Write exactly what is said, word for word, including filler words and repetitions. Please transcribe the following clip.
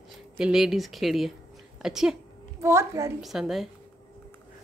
ये लेडीज़ खेड़ी है, अच्छी है, बहुत प्यारी, पसंद आए।